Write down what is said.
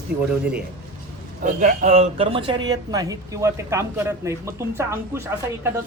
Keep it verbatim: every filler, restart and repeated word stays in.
ती ओढवलेली आहे. अ, ग- अ, कर्मचारी येत नाहीत किंवा ते काम करत नाहीत, मग तुमचा अंकुश असा एखादा.